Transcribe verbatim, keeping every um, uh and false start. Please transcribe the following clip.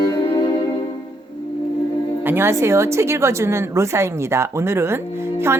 안녕하세요. 책 읽어주는 로사입니다. 오늘은 현